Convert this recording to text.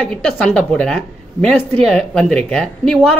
கிட்ட சண்டை போடுறேன், மேஸ்திரியா வந்திருக்க, நீ ஓரம்.